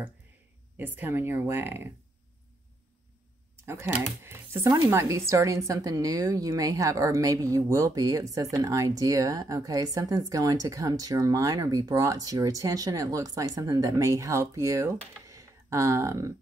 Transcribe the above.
Is coming your way. Okay, so somebody might be starting something new. You may have, or maybe you will be. It says an idea, okay? Something's going to come to your mind or be brought to your attention. It looks like something that may help you.